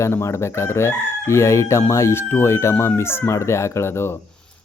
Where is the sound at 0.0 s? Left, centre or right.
Left.